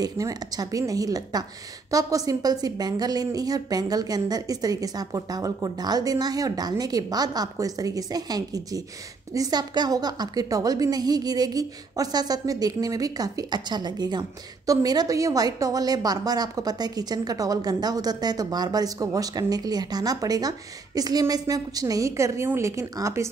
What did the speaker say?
देखने में अच्छा भी नहीं लगता। तो आपको सिंपल सी बैंगल लेनी है और बैंगल के अंदर इस तरीके से आपको टॉवल को डाल देना है और डालने के बाद आपको इस तरीके से हैंग कीजिए, जिससे आपका होगा आपकी टॉवल भी नहीं गिरेगी और साथ साथ में देखने में भी काफ़ी अच्छा लगेगा। तो मेरा तो ये वाइट टॉवल है, बार बार आपको पता है किचन का टॉवल गंदा हो जाता है तो बार बार इसको वॉश करने के लिए हटाना पड़ेगा, इसलिए मैं इसमें कुछ नहीं कर रही हूँ। लेकिन आप इस